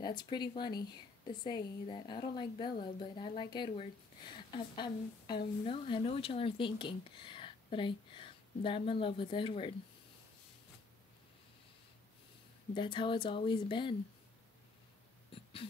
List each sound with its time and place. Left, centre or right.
0.0 s a woman's voice: centre
12.7 s a woman's voice: centre
15.3 s a sound: centre